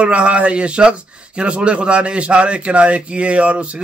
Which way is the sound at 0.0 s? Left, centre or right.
Right.